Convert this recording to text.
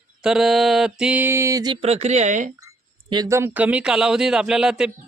तर ती जी प्रक्रिया आहे एकदम कमी कालावधीत आपल्याला ते.